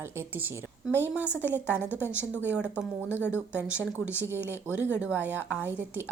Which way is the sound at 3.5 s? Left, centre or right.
Centre.